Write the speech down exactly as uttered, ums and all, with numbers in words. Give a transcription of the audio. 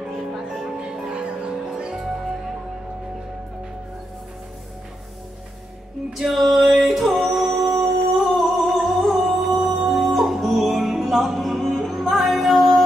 Trời thu buồn lắm ai ơi.